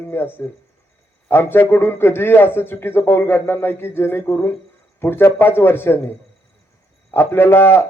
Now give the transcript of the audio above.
मी असेल, आमच्याकडून कधीही असं चुकीचं पाऊल घडणार नाही की जेणेकरून पुढच्या 5 वर्षांनी आपल्याला.